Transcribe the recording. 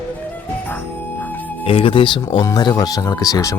ഏകദേശം 1.5 വർഷങ്ങൾക്ക് ശേഷം.